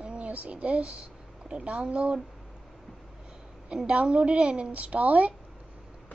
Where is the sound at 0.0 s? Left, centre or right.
Right.